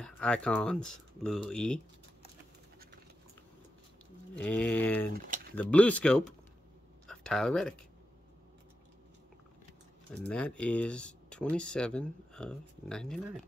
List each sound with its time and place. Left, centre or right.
0.0 s speech: centre
4.4 s speech: centre
5.1 s speech: right
5.6 s speech: centre
10.1 s speech: centre